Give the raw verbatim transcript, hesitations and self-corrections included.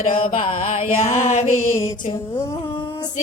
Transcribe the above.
આવી છું.